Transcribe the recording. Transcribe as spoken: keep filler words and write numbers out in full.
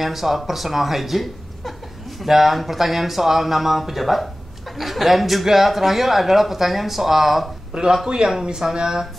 Soal personal hygiene dan pertanyaan soal nama pejabat, dan juga terakhir adalah pertanyaan soal perilaku yang misalnya.